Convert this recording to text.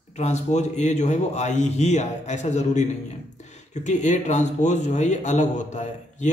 Transpose A जो है वो आई ही आए, ऐसा ज़रूरी नहीं है, क्योंकि ए ट्रांसपोज जो है ये अलग होता है। ये।